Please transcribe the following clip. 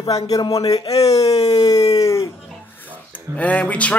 If I can get them on the hey. And we.